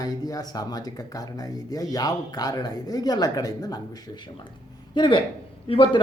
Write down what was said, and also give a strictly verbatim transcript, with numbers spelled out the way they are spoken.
ಇದೆಯಾ, ಸಾಮಾಜಿಕ ಕಾರಣ ಇದೆಯಾ, ಯಾವ ಕಾರಣ ಇದೆ, ಹೀಗೆ ಎಲ್ಲ ಕಡೆಯಿಂದ ನಾನು ವಿಶ್ಲೇಷಣೆ ಮಾಡ್ತೀನಿ. ಎನಿವೆ, ಇವತ್ತಿನ.